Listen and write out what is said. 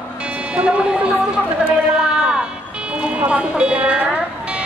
ทำไมคุณต้องสุขจังเลยล่ะมีความสุขดีนะ